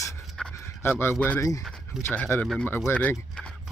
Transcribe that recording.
At my wedding, which I had him in my wedding.